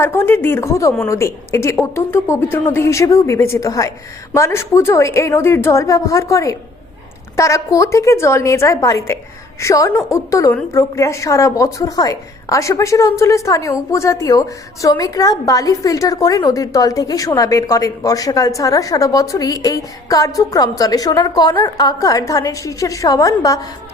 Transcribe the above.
ঝাড়খণ্ডের দীর্ঘতম নদী। এটি অত্যন্ত পবিত্র নদী হিসেবেও বিবেচিত হয়। মানুষ পুজোয় এই নদীর জল ব্যবহার করে। তারা কুয়ো থেকে জল নিয়ে যায় বাড়িতে। স্বর্ণ উত্তোলন প্রক্রিয়া সারা বছর হয়। আশেপাশের অঞ্চলের স্থানীয় উপজাতীয় শ্রমিকরা বালি ফিল্টার করে নদীর তল থেকে সোনা বের করেন। বর্ষাকাল ছাড়া সারা বছরই এই কার্যক্রম চলে। সোনার কণার আকার ধানের শীষের সমান বা